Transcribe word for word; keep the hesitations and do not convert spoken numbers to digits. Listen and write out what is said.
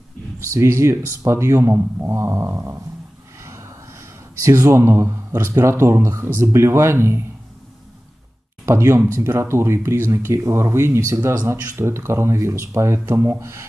В связи с подъемом сезонных респираторных заболеваний, подъем температуры и признаки ОРВИ не всегда значит, что это коронавирус. Поэтому